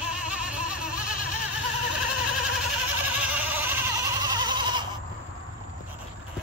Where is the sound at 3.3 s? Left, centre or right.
Centre.